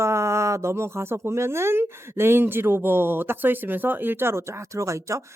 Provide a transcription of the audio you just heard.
넘어가서 보면은 레인지로버 딱 써 있으면서 일자로 쫙 들어가 있죠.